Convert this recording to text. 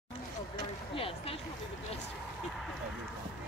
Yes, that's probably the best.